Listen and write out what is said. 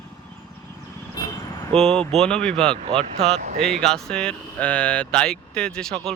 ও বন বিভাগ, অর্থাৎ এই গাছের দায়িত্বে যে সকল